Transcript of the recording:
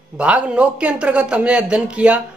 भाग 9 के अंतर्गत हमने अध्ययन किया।